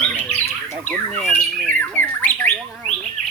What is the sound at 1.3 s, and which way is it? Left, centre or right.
Squawk, left.